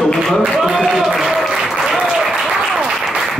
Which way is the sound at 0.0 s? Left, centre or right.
Centre.